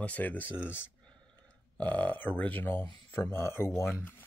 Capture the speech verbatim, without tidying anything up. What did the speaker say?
Want to say this is uh, original from uh, oh one.